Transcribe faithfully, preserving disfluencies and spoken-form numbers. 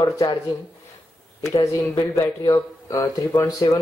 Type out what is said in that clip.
For charging, it has inbuilt battery of uh, three point seven.